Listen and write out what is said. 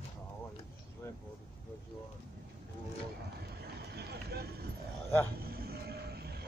A ovo je lepo ovde ti dođe ovo. Evo ga.